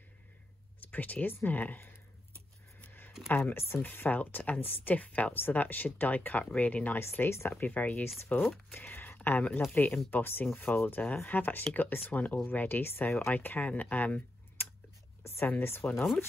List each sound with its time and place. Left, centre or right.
0.9 s speech: left
2.8 s a sound: left
3.3 s speech: left
3.5 s speech: left
7.0 s speech: left
7.5 s speech: left
13.3 s speech: left
15.6 s speech: left